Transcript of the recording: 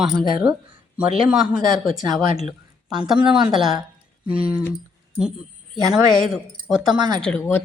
మోహన్ గారు. మురళీమోహన్ గారికి వచ్చిన అవార్డులు: 1985 ఉత్తమ నటుడు.